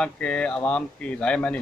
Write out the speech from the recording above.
के अवाम की राय मैंने।